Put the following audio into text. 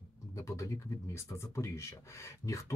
неподалік від міста Запоріжжя. Ніхто